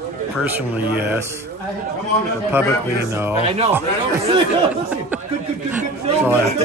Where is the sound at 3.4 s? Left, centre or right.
Centre.